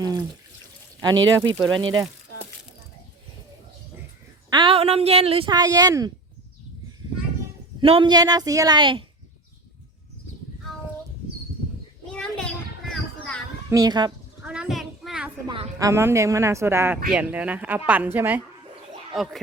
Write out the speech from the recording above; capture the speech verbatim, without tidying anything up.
อืม เอานี้เด้อพี่เปิดไว้นี้เด้อ เอานมเย็นหรือชาเย็น นมเย็นเอาสีอะไร เอา มีน้ำแดงมะนาวโซดา มีครับ เอาน้ำแดงมะนาวโซดา เอาน้ำแดงมะนาวโซดาเปลี่ยนแล้วนะ เอาปั่นใช่ไหม โอเค